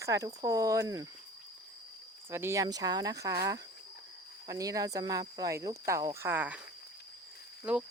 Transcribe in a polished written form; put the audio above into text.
ค่ะทุกคน สวัสดียามเช้านะคะ วันนี้เราจะมาปล่อยลูกเต่าค่ะ ลูก